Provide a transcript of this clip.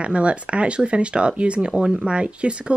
My lips. I actually finished it up using it on my cuticle.